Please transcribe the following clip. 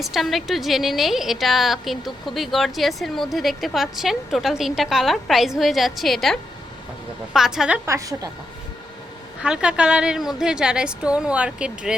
আমরা একটু জেনে নেই, এটা কিন্তু খুবই গর্জিয়াসের মধ্যে দেখতে পাচ্ছেন। টোটাল তিনটা কালার, প্রাইস হয়ে যাচ্ছে এটা 5500 টাকা। হালকা কালারের মধ্যে যারা স্টোন ওয়ার্কের ড্রেস।